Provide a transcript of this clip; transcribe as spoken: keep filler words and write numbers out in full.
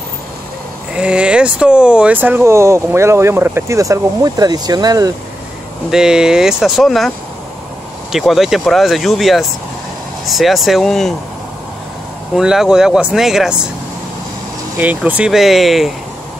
Eh, esto es algo, como ya lo habíamos repetido, es algo muy tradicional de esta zona, que cuando hay temporadas de lluvias se hace un, un lago de aguas negras, e inclusive.